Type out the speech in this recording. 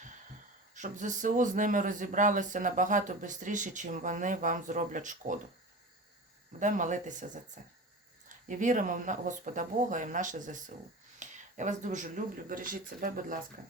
Щоб ЗСУ з ними розібралися набагато швидше, чим вони вам зроблять шкоду. Будемо молитися за це. І віримо в Господа Бога і в наше ЗСУ. Я вас дуже люблю, бережіть себе, будь ласка.